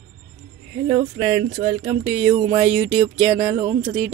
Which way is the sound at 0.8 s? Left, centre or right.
Right.